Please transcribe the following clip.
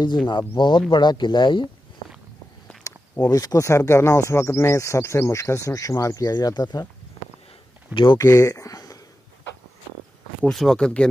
जनाब बहुत बड़ा किला है ये, और इसको सर करना उस वक्त में सबसे मुश्किल शुमार किया जाता था, जो कि उस वक्त के।